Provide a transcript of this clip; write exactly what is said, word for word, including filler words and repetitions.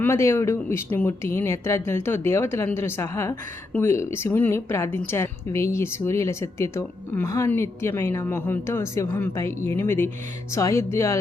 బ్రహ్మదేవుడు, విష్ణుమూర్తి నేత్రాగ్నులతో దేవతలందరూ సహా శివుణ్ణి ప్రార్థించారు. వెయ్యి సూర్యుల శక్తితో మహానిత్యమైన మొహంతో సింహంపై ఎనిమిది సాయుధ్యాల.